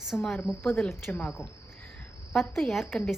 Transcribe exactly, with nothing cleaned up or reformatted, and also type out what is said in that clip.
சுமார் முப்பது லட்சம் ஆகும். பத்து ஏர்.